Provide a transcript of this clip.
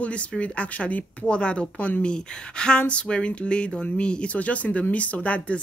Holy Spirit actually poured that upon me. Hands weren't laid on me. It was just in the midst of that